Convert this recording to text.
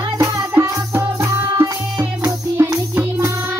राधा को भाए मोतियन की माला।